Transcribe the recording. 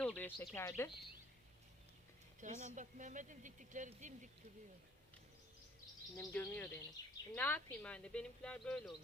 Oluyor şekerde. Canan bak Mehmet'in diktikleri dimdik duruyor. Annem gömüyor beni. Ne yapayım anne? Benimkiler böyle oluyor.